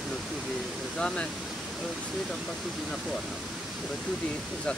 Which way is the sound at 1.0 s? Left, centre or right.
Centre.